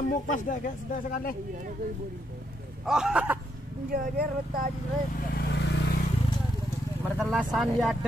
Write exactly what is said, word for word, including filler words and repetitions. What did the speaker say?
Mau pas dah sudah sekali. Oh, enggak biar betah aja. Mertelasan ya.